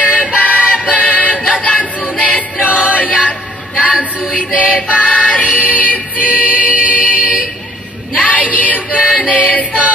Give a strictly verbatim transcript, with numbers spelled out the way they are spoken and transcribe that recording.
Баби до танцю не строять, танцюйте, парівці, най дівки не.